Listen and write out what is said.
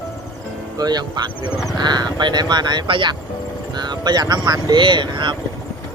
ก็ยังปั่นอยู่ไปไหนมาไหนประหยัด นะประหยัดน้ำมันดีนะครับผม